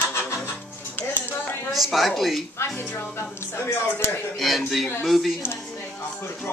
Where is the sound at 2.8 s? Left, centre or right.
Left.